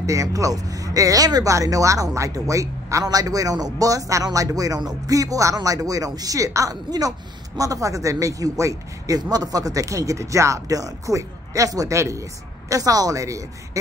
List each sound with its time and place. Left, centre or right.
0.0 s a woman's voice: right